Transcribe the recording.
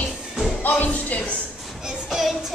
Orange juice. It's going to.